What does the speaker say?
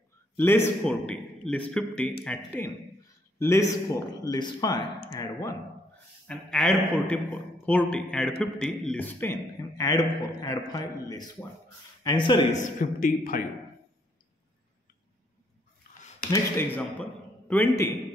Less 40, less 50, add 10. Less 4, less 5, add 1. And add 44, 40, add 50, less 10, and add 4, add 5, less 1. Answer is 55. Next example, 20.